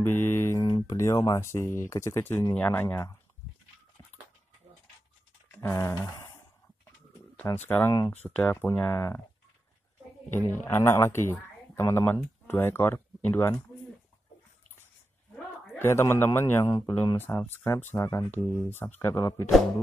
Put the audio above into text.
Kambing beliau masih kecil-kecil ini anaknya. Nah, dan sekarang sudah punya ini anak lagi teman-teman, 2 ekor induan. Oke teman-teman yang belum subscribe silahkan di subscribe terlebih dahulu.